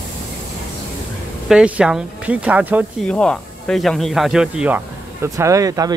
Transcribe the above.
飞翔皮卡丘计划，飞翔皮卡丘计划，的彩绘台北。